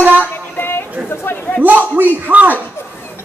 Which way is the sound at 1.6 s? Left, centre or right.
Right.